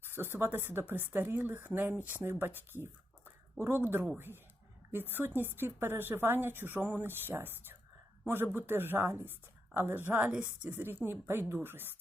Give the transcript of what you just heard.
Стосуватися до престарілих, немічних батьків. Урок другий. Відсутність співпереживання чужому нещастю. Може бути жалість, але жалість з рівні байдужості.